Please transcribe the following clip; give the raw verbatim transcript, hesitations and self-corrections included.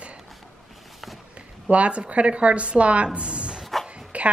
Lots of credit card slots.